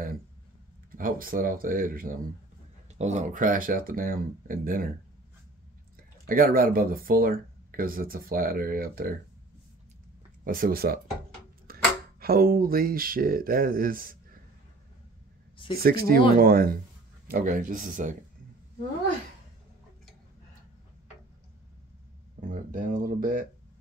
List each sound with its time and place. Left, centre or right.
0.9 s speech: right
5.9 s speech: right
10.4 s speech: right
11.7 s a sound: right
12.2 s speech: right
15.7 s speech: right
22.5 s a sound: right